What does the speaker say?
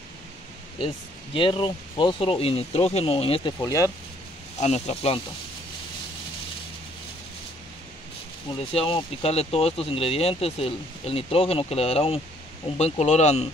Es hierro, fósforo y nitrógeno en este foliar a nuestra planta. Como les decía, vamos a aplicarle todos estos ingredientes, el nitrógeno que le dará un buen color a